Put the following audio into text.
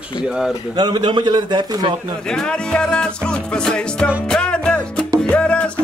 Soos die aarde. Nou moet julle dit happy maak nou. Ja, die Here is goed vir sy stout kinders. Die Here is